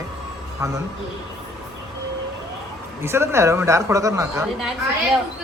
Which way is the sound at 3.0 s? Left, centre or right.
Centre.